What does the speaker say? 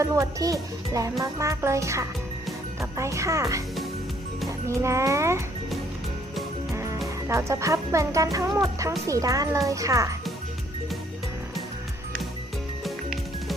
รวดที่แหลมมากๆเลยค่ะ ต่อไปค่ะ แบบนี้นะ เราจะพับเหมือนกันทั้งหมดทั้ง4ด้านเลยค่ะ